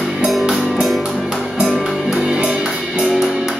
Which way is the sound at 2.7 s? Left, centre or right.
Centre.